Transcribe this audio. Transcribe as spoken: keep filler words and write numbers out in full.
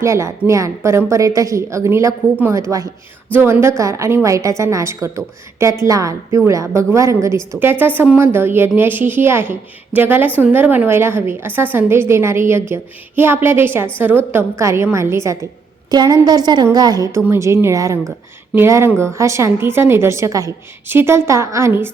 आपल्याला ज्ञान परंपरेतही अग्नीला खूप महत्त्व आहे, जो अंधकार आणि वाईटाचा नाश करतो. त्यात लाल, पिवळा, भगवा रंग दिसतो. त्याचा संबंध यज्ञाशीही आहे. जगाला सुंदर बनवायला हवे असा संदेश देणारे यज्ञ हे आपल्या देशात सर्वोत्तम कार्य मानले जाते. त्यानंतरचा रंग आहे तो म्हणजे निळा रंग. निळा रंग हा शांतीचा निदर्शक आहे. शीतलता आणि.